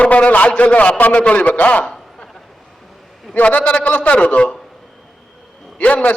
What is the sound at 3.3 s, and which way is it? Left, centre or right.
A man's voice, left.